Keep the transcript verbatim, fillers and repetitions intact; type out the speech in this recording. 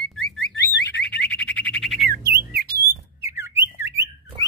(no speech)